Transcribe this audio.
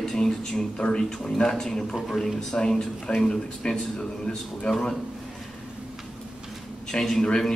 To June 30, 2019, appropriating the same to the payment of the expenses of the municipal government, changing the revenue.